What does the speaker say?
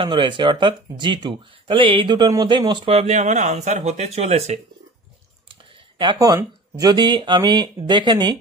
রয়েছে, অর্থাৎ G2। তাহলে এই দুটোর মধ্যেই মোস্ট প্রবাবলি আমার আনসার হতে চলেছে। এখন যদি আমি দেখে নিই।